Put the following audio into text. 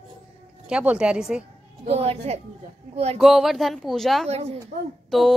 क्या बोलते हैं यार इसे? गोवर्धन पूजा। तो।